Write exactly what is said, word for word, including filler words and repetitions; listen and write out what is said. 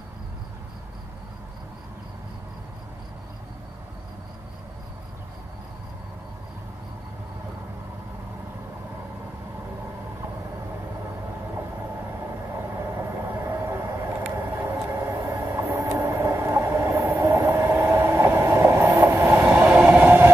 (no speech)